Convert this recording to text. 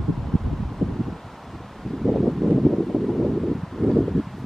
(no speech)